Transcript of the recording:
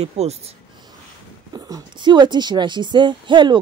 Post. See wetin she write. She say, "Hello.